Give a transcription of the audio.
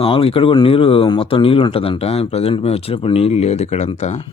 మామూలుగా ఇక్కడ కూడా నీరు మొత్తం నీళ్ళు ఉంటుందంట. ప్రజెంట్ మేము వచ్చినప్పుడు నీళ్ళు లేదు ఇక్కడంతా.